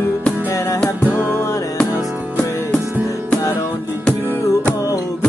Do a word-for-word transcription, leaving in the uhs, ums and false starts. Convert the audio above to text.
And I have no one else to praise but only you, oh.